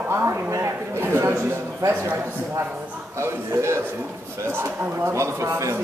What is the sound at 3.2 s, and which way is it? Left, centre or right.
A man's voice, right.